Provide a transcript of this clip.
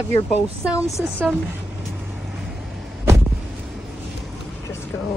Your Bose sound system. Just go.